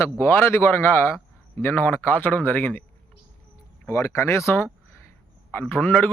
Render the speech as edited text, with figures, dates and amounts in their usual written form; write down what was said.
ఘోరది ఘోరంగా నిన్న మనం కాల్చడం జరిగింది. వాడు కనీసం 2 అడుగులు.